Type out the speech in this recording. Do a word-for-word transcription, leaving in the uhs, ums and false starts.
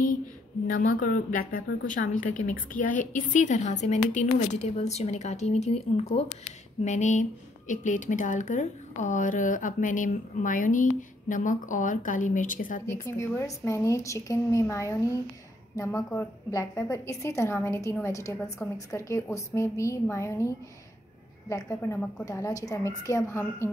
नमक और black pepper को शामिल करके मिक्स किया है। इसी तरह से मैंने तीनों वेजिटेबल्स जो मैंने काटी हुई थी उनको मैंने एक प्लेट में डालकर और अब मैंने मायोनी, नमक और काली मिर्च के साथ मिक्स। देखें व्यूअर्स, मैंने चिकन में मायोनी, नमक और ब्लैक पेपर इसी तरह मैंने तीनों वेजिटेबल्स को मिक्स करके उसमें भी मायोनी, ब्लैक पेपर, नमक को डाला, अच्छी तरह मिक्स किया। अब हम इन।